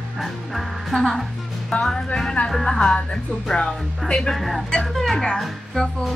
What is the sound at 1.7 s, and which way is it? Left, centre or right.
Speech, left.